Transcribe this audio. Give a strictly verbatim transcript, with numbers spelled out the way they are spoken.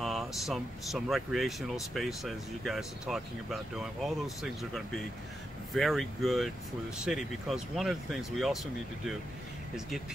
Uh, some, some recreational space, as you guys are talking about doing. All those things are gonna be very good for the city, because one of the things we also need to do is get